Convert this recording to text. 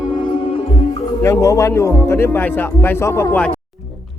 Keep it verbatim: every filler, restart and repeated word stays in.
ยังหัววันอยู่ ตอนนี้บ่ายสะบ่ายสองกว่าๆ